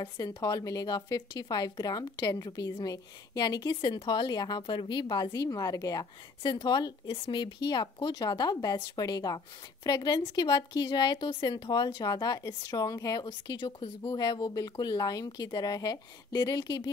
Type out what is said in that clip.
Cinthol मिलेगा 55 ग्राम 10 rupees में, यानी कि सिंथॉल यहाँ पर भी बाजी मार गया। सिंथॉल इसमें भी आपको ज़्यादा बेस्ट पड़ेगा। फ्रेग्रेंस की बात की जाए तो सिंथॉल ज़्यादा स्ट्रॉन्ग है, उसकी जो खुशबू है वो बिल्कुल लाइम की तरह है। लिरिल की भी।